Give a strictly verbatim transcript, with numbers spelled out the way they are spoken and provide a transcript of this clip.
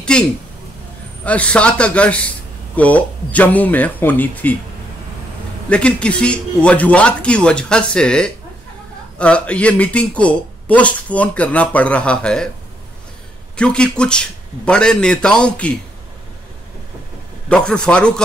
Meeting सात अगस्त को जम्मू में होनी थी, लेकिन किसी वजूहात की वजह से ये मीटिंग को पोस्टपोन करना पड़ रहा है, क्योंकि कुछ बड़े नेताओं की, डॉक्टर फारूक।